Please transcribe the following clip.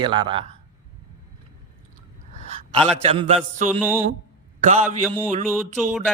లారా. అలచందస్సును కావ్యములు చూడ.